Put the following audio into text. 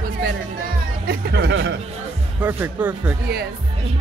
Was better today. Perfect, perfect. Yes.